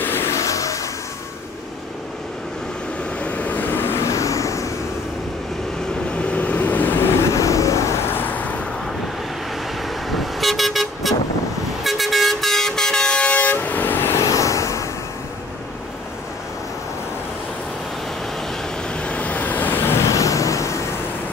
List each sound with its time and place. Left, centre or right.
0.0 s vehicle: left
0.4 s vehicle: left
3.2 s vehicle: left
4.0 s vehicle: left
6.1 s vehicle: centre
7.2 s vehicle: left
8.1 s vehicle: left
10.0 s vehicle: centre; by 14.1 s left
14.1 s vehicle: left
18.9 s vehicle: centre
20.0 s vehicle: left